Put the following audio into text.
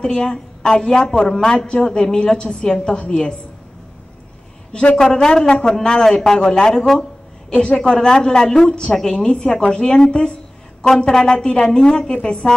Allá por mayo de 1810. Recordar la jornada de Pago Largo es recordar la lucha que inicia Corrientes contra la tiranía que pesaba.